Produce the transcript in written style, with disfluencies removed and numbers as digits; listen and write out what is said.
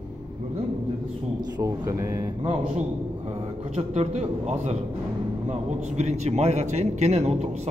Көрдүңбү, бул жерде суу. Суу экен. Мына ушул көчөттөрдү азыр мына 31-майга чейин кенен отургузса.